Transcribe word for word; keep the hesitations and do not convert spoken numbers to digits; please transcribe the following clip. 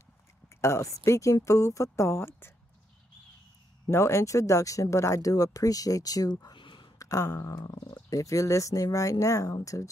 Uh, speaking food for thought. No introduction, but I do appreciate you uh, if you're listening right now to.